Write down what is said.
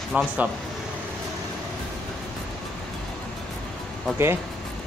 Non-stop. Oke.